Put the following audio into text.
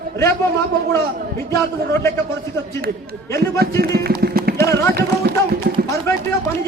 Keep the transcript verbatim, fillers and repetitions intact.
రేపో మాపో కూడా విద్యార్థులు రోడ్లెక్కే పరిస్థితి వచ్చింది. ఎందుకు వచ్చింది? ఇలా రాష్ట్ర ప్రభుత్వం పర్ఫెక్ట్ గా పని.